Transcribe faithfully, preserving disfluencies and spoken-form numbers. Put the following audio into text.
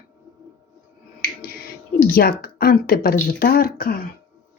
Як антипаразитарка.